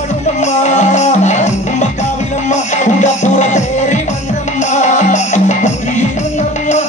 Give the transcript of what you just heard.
കുടുംബക്കാവിലമ്മ ഉടപ്പുറത്തേറി വന്നമ്മ. കുടിയിരുന്നമ്മ.